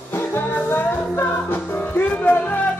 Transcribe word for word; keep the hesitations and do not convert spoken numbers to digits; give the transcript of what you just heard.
Que beleza! Que beleza!